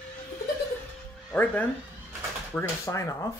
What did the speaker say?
All right, Ben, we're going to sign off.